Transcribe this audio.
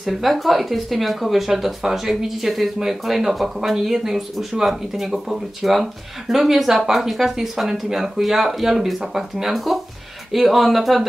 Sylveco i to jest tymiankowy żel do twarzy. Jak widzicie, to jest moje kolejne opakowanie. Jedno już zużyłam i do niego powróciłam. Lubię zapach, nie każdy jest fanem tymianku. Ja lubię zapach tymianku i on naprawdę